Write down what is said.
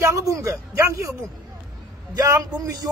Ja̱a̱ŋ bum kɛ, ja̱a̱ŋ cikɛ bum. Ja̱a̱ŋ bum ni yio̱w.